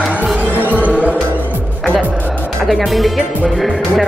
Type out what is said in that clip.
Agak nyamping dikit.